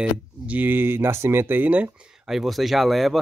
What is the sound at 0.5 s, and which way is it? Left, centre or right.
Speech, right.